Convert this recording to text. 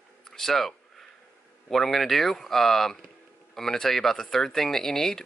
So what I'm going to do, I'm going to tell you about the third thing that you need,